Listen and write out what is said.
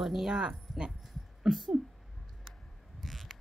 อนุญาตเนี่ย